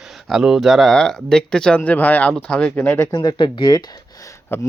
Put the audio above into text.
আলু যারা দেখতে চান যে ভাই আলু থাকে কিনা, এটা কিন্তু একটা গেট। আপনি।